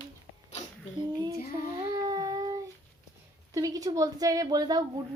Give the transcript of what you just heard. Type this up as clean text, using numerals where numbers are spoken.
তুমি কিছু বলতে চাইলে বলে দাও। গুড।